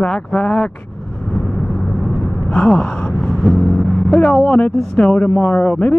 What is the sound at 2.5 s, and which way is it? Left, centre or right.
Speech, centre.